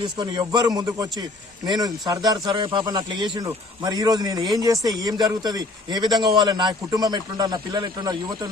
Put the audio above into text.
తీసుకొని ఎవ్వరు ముందుకు వచ్చి నేను సర్దార్ సర్వాయి పాపన్న అట్లా చేసిండు, మరి ఈ రోజు నేను ఏం చేస్తే ఏం జరుగుతుంది, ఏ విధంగా పోవాలి, నా కుటుంబం ఎట్లుండాలి, నా పిల్లలు ఎట్లుండాలి, యువత.